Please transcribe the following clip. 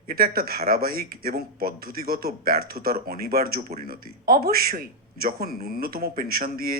এটা একটা ধারাবাহিক এবং পদ্ধতিগত ব্যর্থতার অনিবার্য পরিণতি। অবশ্যই। যখন ন্যূনতম পেনশন দিয়ে